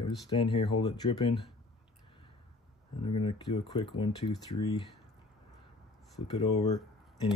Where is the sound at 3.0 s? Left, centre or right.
Centre.